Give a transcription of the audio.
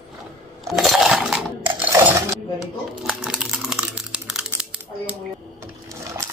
Ganito? Ayaw mo.